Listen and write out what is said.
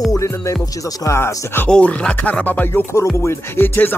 In the name of Jesus Christ. Oh, Rakarababa Yokorobo. It is.